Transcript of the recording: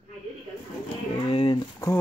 And of course.